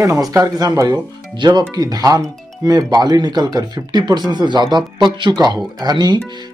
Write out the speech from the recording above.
नमस्कार किसान भाइयों, जब आपकी धान में बाली निकलकर 50% से ज्यादा पक चुका हो, यानी